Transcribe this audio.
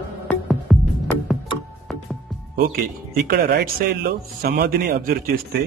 Okay, ఇక్కడ right side లో సమాధిని అబ్జర్వ్ చేస్తే.